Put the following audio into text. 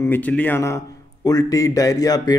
मिचली आना, उल्टी, डायरिया, पेट।